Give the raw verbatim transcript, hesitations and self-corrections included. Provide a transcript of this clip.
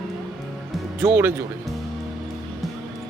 জোরে জোরে।